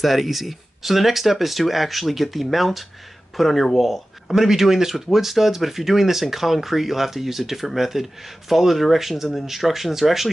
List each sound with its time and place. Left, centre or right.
0.0 s speech: centre